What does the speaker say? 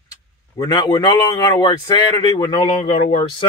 We're no longer going to work Saturday. We're no longer going to work Sunday.